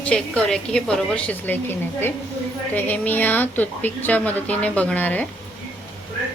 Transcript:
Check करूया की हे बरोबर शिजले की नाही ते. तर हे मी ह्या टूथपिकच्या मदतीने बघणार आहे.